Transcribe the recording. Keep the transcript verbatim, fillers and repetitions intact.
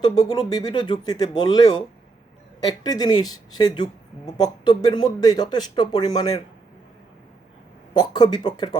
বক্তব্যগুলো বিভিন্ন যুক্তিতে বললেও একটি জিনিস সেই বক্তব্যের মধ্যেই যথেষ্ট পরিমাণের পক্ষ বিপক্ষের।